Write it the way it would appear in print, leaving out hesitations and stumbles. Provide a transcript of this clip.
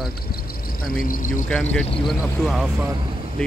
I mean, you can get even up to half hour late.